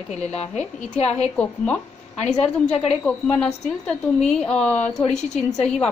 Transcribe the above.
केलेला आहे. इथे आहे कोकमं आणि जर तुमच्याकडे कोकमं नसतील तर तुम्ही थोडीशी चिंचही.